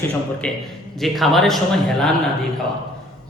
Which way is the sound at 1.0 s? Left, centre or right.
Centre.